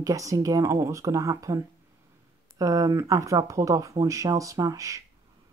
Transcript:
Guessing game on what was going to happen after I pulled off one shell smash.